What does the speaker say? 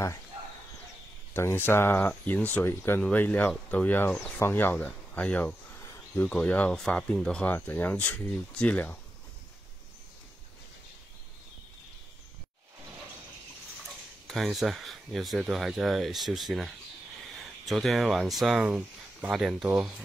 等一下，饮水跟喂料都要放药的，还有如果要发病的话，怎样去治疗？看一下，有些都还在休息呢。昨天晚上8点多。